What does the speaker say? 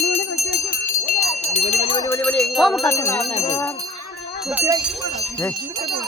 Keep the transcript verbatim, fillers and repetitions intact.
வலி வலி வலி வலி வலி எங்க?